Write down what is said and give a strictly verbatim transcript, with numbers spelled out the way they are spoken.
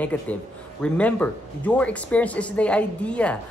Negative. Remember, your experience is the idea.